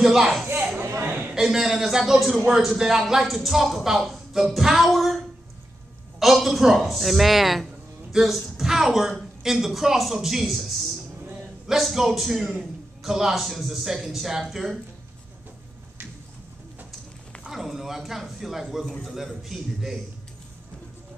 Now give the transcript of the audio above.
Your life. Amen. And as I go to the word today, I'd like to talk about the power of the cross. Amen. There's power in the cross of Jesus. Let's go to Colossians, the second chapter. I don't know. I kind of feel like working with the letter P today.